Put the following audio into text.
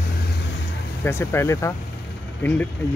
जैसे पहले था।